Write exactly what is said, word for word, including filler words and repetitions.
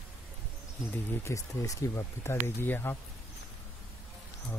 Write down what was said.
ये देखिए किस तरह इसकी भव्यता देखिए आप। और।